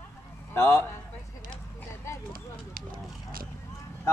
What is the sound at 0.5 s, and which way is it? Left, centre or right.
Speech, left.